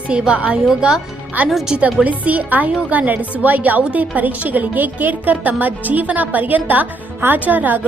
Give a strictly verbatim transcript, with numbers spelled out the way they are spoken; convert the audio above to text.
ಸೇವಾ ಆಯೋಗ ಅನೂರ್ಜಿತಗೊಳಿಸಿ ಆಯೋಗ ನಡೆಸುವ ಯಾವುದೇ ಪರೀಕ್ಷೆಗಳಿಗೆ ಕೇಡ್ಕರ್ ತಮ್ಮ ಜೀವನ ಪರ್ಯಂತ ಹಾಜರಾಗಲು.